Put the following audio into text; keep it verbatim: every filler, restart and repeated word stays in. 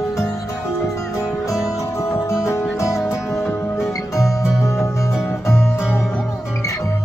(no speech)